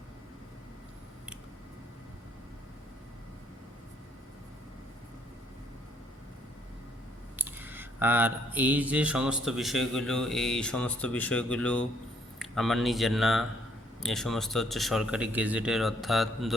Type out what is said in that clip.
আর এই যে সমস্ত বিষয়গুলো, এই সমস্ত বিষয়গুলো আমার নিজের না, এ সমস্ত হচ্ছে সরকারি গেজেটের, অর্থাৎ।